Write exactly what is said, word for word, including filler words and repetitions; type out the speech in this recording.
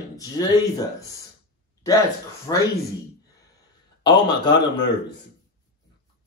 Jesus. That's crazy. Oh my God, I'm nervous.